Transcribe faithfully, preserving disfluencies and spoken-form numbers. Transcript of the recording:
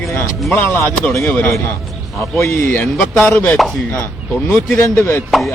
നമ്മളാണല്ലോ ആദ്യം തുടങ്ങിയ പരിപാടി. അപ്പൊ ഈ എൺപത്തി ആറ് ബാച്ച്, തൊണ്ണൂറ്റി രണ്ട് ബാച്ച്.